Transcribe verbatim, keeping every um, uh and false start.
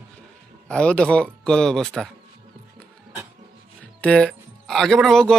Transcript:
আর ও দেখো ঘরের অবস্থা। তে আগে মানে ও।